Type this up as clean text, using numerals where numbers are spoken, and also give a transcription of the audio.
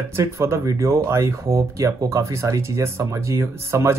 That's it for the video. I hope कि आपको काफ़ी सारी चीज़ें समझ